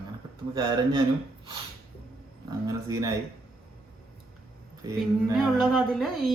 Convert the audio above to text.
അങ്ങനെ പെട്ടെന്ന് കരഞ്ഞാനും അങ്ങനെ സീനായി. പിന്നെ ഉള്ളത് അതില് ഈ